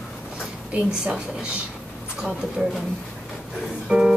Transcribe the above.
Being selfish. It's called The Burden.